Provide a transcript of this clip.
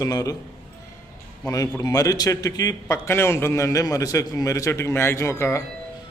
ఉన్నారు. మనం ఇప్పుడు మర్రి చెట్టుకి పక్కనే ఉంటుందండి. మర్రి చెట్టుకి మ్యాక్సిమం ఒక